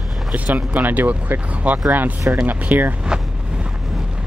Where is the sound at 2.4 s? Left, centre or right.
Right.